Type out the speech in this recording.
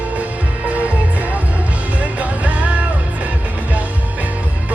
เหมือนก่อนแล้วเธอก็ยังเป็นคน